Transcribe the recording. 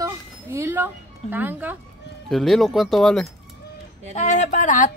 Hilo, tanga. ¿El hilo cuánto vale? Es barato.